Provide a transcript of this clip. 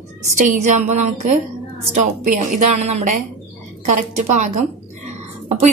Stage ആകുമ്പോൾ നമുക്ക് stop ചെയ്യാം. ഇതാണ് നമ്മുടെ കറക്റ്റ് പാകം. അപ്പോൾ.